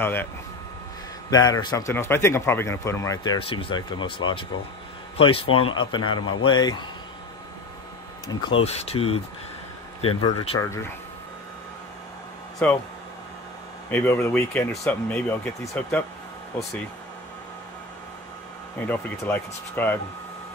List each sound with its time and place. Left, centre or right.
0.0 s speech: centre
1.3 s speech: centre
8.3 s speech: centre
10.4 s speech: centre
12.6 s speech: centre
13.8 s speech: centre
18.9 s speech: centre